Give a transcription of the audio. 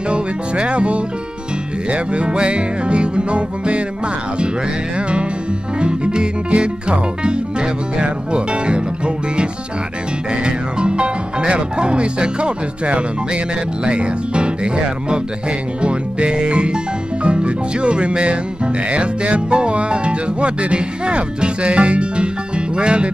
Know he traveled everywhere, and he was known for many miles around. He didn't get caught, never got whooped till the police shot him down. And now the police had caught this traveling man at last. They had him up to hang one day. The juryman asked that boy just what did he have to say. Well, they